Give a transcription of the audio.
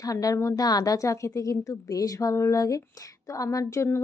ঠান্ডার মধ্যে আদা চা খেতে কিন্তু বেশ ভালো লাগে। তো আমার জন্য।